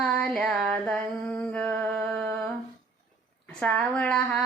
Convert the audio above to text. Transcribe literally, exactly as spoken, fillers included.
झाल्या दंग. सावळा.